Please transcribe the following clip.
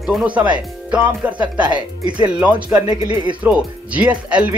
दोनों समय काम कर सकता है। इसे लॉन्च करने के लिए इसरो GSLV